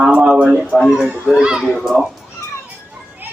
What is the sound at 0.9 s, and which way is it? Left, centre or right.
Speech, centre.